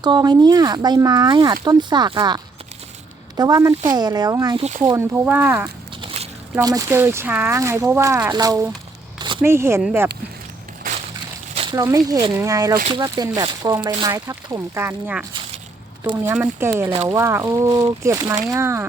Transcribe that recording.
กองไอ้เนี่ยใบไม้อ่ะ ต้นสักอ่ะ แต่ว่ามันแก่แล้วไงทุกคน เพราะว่า เรามาเจอช้าไง เพราะว่าเรา ไม่เห็นแบบ เราไม่เห็นไง เราคิดว่าเป็นแบบกองใบไม้ทับถมกันเนี่ย ตรงเนี้ยมันแก่แล้วว่า โอ้เก็บไหมอ่ะ